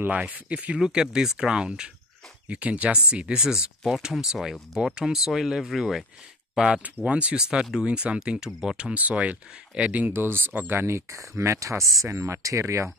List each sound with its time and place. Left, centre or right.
0.2 s speech: right
0.7 s speech: centre
6.8 s speech: right
8.5 s speech: centre
8.7 s speech: right
10.1 s speech: right